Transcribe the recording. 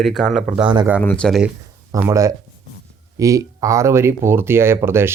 ാനുള്ള പ്രധാന കാരണം വെച്ചാൽ നമ്മുടെ ഈ 6 വരി പൂർത്തിയായ പ്രദേശം.